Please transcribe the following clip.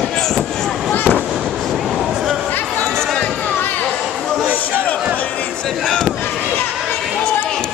Shut up, lady.